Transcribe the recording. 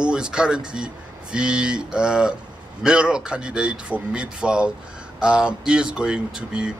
Who is currently the mayoral candidate for Midvaal, is going to be